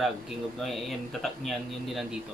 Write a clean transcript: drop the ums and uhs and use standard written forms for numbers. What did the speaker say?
King of Noy, ayan, tatak niyan, yun din nandito.